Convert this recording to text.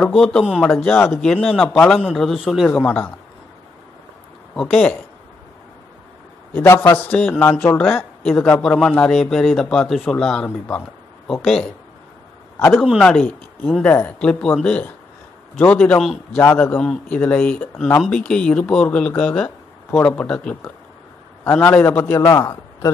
வர்கோத்தமம் அடைஞ்சால் அதுக்கு என்னென்ன பலன்ன்றது சொல்லியிருக்க மாட்டாங்க. ஓகே, இதான் ஃபஸ்ட்டு நான் சொல்கிறேன். இதுக்கப்புறமா நிறைய பேர் இதை பார்த்து சொல்ல ஆரம்பிப்பாங்க. ஓகே, அதுக்கு முன்னாடி இந்த கிளிப் வந்து ஜோதிடம், ஜாதகம் இதில் நம்பிக்கை இருப்பவர்களுக்காக போடப்பட்ட கிளிப்பு. அதனால் இதை பற்றியெல்லாம்.